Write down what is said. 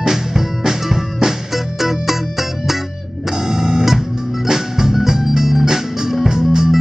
(no speech)